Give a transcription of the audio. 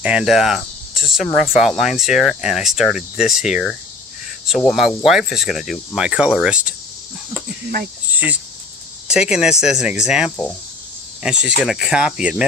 And just some rough outlines here, and I started this here. So what my wife is going to do, my colorist, she's taking this as an example, and she's going to copy it.